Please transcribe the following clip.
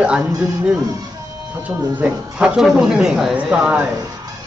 안 듣는 사촌 동생. 사촌 동생 스타일. 스타일.